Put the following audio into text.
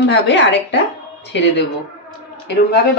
ভাবে আরেকটা ছেড়ে দেব। এরকম ভাবে।